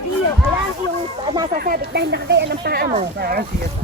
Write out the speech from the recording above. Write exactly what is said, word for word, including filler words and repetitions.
Iyo, kaya ang iyong nasasabit dahil nakagaya ng paa mo.